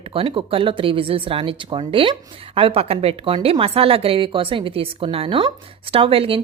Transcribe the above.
పెట్టుకొని కుక్కర్లో 3 విజిల్స్ రానిచ్చుకోండి. అవి పక్కన పెట్టుకోండి. మసాలా గ్రేవీ కోసం ఇవి తీసుకున్నాను. స్టవ్ వెలిగించి.